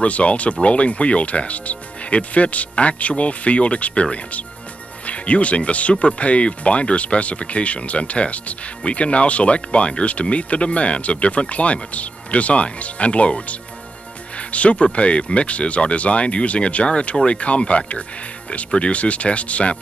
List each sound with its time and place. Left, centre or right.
0.0 s speech: left